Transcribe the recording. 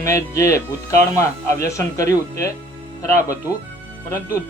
મેં જે ભૂતકાળમાં આ વ્યસન કર્યું તે ખરાબ હતું, પરંતુ